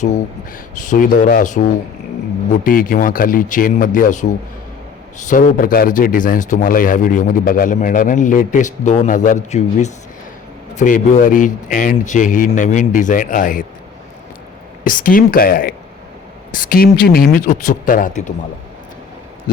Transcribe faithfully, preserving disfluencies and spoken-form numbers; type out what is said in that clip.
असू, सुईदोरा असू, बुटी किंवा खाली चेनमधली असू, सर्व प्रकारचे डिझाईन्स तुम्हाला ह्या व्हिडिओमध्ये बघायला मिळणार आणि लेटेस्ट दोन हजार चोवीस फेब्रुवारी एंडचे ही नवीन डिझाईन आहेत. स्कीम काय आहे? स्कीमची नेहमीच उत्सुकता राहते तुम्हाला.